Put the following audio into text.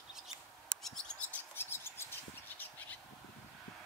(no speech)